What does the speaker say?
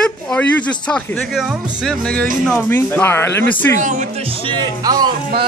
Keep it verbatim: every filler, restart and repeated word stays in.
Or are you just talking? Nigga, I'm a simp, nigga. You know me. All right, let me see. With the shit out, man.